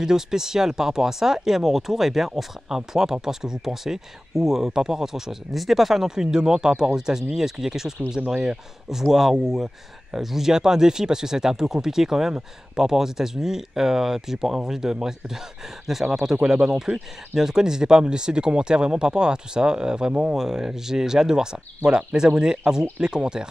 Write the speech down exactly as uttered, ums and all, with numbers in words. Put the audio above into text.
Vidéo spéciale par rapport à ça, et à mon retour, eh bien, on fera un point par rapport à ce que vous pensez ou euh, par rapport à autre chose. N'hésitez pas à faire non plus une demande par rapport aux États-Unis. Est-ce qu'il y a quelque chose que vous aimeriez voir ou euh, je vous dirais pas un défi parce que ça va être un peu compliqué quand même par rapport aux États-Unis. Euh, puis j'ai pas envie de, me, de, de faire n'importe quoi là-bas non plus. Mais en tout cas, n'hésitez pas à me laisser des commentaires vraiment par rapport à tout ça. Euh, vraiment, euh, j'ai, j'ai hâte de voir ça. Voilà, les abonnés, à vous les commentaires.